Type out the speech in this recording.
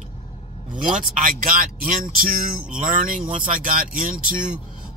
Once I got into learning, once I got into